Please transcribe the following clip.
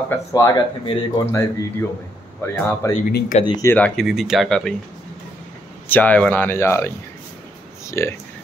आपका स्वागत है मेरे एक और नए वीडियो में। और यहाँ पर इवनिंग का देखिए राखी दीदी क्या कर रही हैं, चाय बनाने जा रही हैं। ये।